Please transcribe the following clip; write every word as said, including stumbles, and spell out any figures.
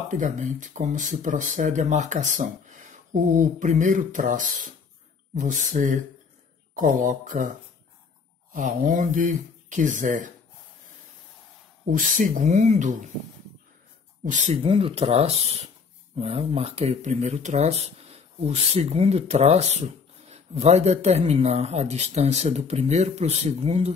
Rapidamente como se procede a marcação. O primeiro traço você coloca aonde quiser. O segundo, o segundo traço, não é? Eu marquei o primeiro traço, o segundo traço vai determinar a distância do primeiro para o segundo.